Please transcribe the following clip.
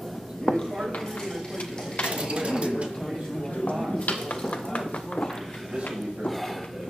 It is part of the reason I played This would be fairly quick.